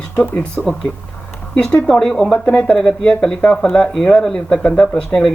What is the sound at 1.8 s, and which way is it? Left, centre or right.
Speech, centre.